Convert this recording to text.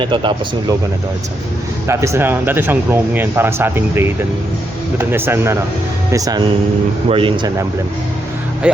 Ito tapos yung logo na to itself. Dati siyang chrome ngayon, parang satin gray, then with the Nissan wordings and emblem. Ay,